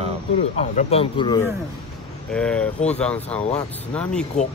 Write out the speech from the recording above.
Puluh. あ、80。宝山さんは津波後。